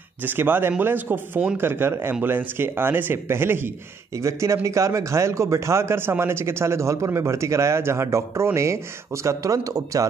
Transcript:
जिसके बाद एम्बुलेंस को फोन कर कर एम्बुलेंस के आने से पहले ही एक व्यक्ति ने अपनी कार में घायल को बिठाकर सामान्य चिकित्सालय धौलपुर में भर्ती कराया, जहां डॉक्टरों ने उसका तुरंत उपचार।